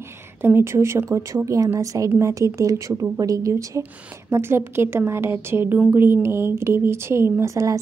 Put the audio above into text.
તમે જોઈ શકો છો કે આમાં સાઈડમાંથી તેલ છૂટું પડી ગયું છે, મતલબ કે તમારા જે ડુંગળીને ગ્રેવી છે એ મસાલા.